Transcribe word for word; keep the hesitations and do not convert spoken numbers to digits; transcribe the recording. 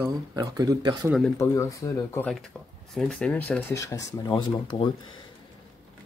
Alors que d'autres personnes n'ont même pas eu un seul correct, quoi. C'est même, c'est même c'est la sécheresse, malheureusement pour eux.